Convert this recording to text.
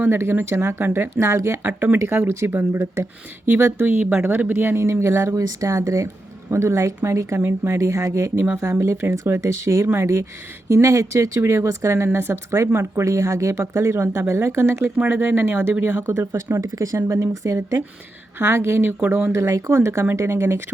ಒಂದು ಅಡುಗೆನೂ ಚೆನ್ನಾಗಿ ಕಂಡ್ರೆ ನಾಲ್ಗೆ ಆಟೋಮೆಟಿಕ್ಕಾಗಿ ರುಚಿ ಬಂದ್ಬಿಡುತ್ತೆ. ಇವತ್ತು ಈ ಬಡವರ ಬಿರಿಯಾನಿ ನಿಮಗೆಲ್ಲರಿಗೂ ಇಷ್ಟ ಆದರೆ ಒಂದು ಲೈಕ್ ಮಾಡಿ, ಕಮೆಂಟ್ ಮಾಡಿ, ಹಾಗೆ ನಿಮ್ಮ ಫ್ಯಾಮಿಲಿ ಫ್ರೆಂಡ್ಸ್ಗಳ ಜೊತೆ ಶೇರ್ ಮಾಡಿ. ಇನ್ನೂ ಹೆಚ್ಚು ಹೆಚ್ಚು ವಿಡಿಯೋಗೋಸ್ಕರ ನನ್ನ ಸಬ್ಸ್ಕ್ರೈಬ್ ಮಾಡ್ಕೊಳ್ಳಿ. ಹಾಗೆ ಪಕ್ಕದಲ್ಲಿರುವಂಥ ಬೆಲ್ಲೈಕನ್ನ ಕ್ಲಿಕ್ ಮಾಡಿದ್ರೆ ನಾನು ಯಾವುದೇ ವಿಡಿಯೋ ಹಾಕಿದ್ರು ಫಸ್ಟ್ ನೋಟಿಫಿಕೇಷನ್ ಬಂದು ನಿಮಗೆ ಸೇರುತ್ತೆ. ಹಾಗೆ ನೀವು ಕೊಡೋ ಒಂದು ಲೈಕು, ಒಂದು ಕಮೆಂಟೇ ನನಗೆ ನೆಕ್ಸ್ಟ್.